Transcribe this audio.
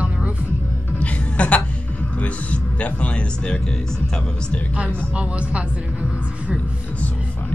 On the roof? It was definitely the staircase, the top of a staircase. I'm almost positive it was a roof. It's so funny.